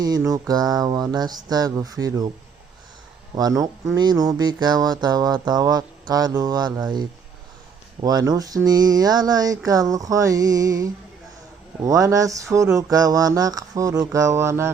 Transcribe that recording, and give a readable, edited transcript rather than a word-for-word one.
ونستغفرك ونؤمن بك ونتوكل عليك ونثني عليك الخير ونشكرك ونكفرك.